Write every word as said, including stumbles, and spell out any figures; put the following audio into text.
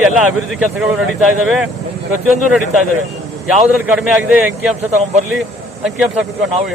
ಎಲ್ಲ ಅಭಿವೃದ್ಧಿ ಕೆಲಸಗಳು ನಡೀತಾ ಇದ್ದಾವೆ, ಪ್ರತಿಯೊಂದು ನಡೀತಾ ಇದ್ದಾವೆ. ಯಾವುದ್ರಲ್ಲಿ ಕಡಿಮೆ ಆಗಿದೆ ಅಂಕಿಅಂಶ ತಗೊಂಡ್ಬರ್ಲಿ, ಅಂಕಿಅಂಶ ಕುತ್ಕೊಂಡು ನಾವು.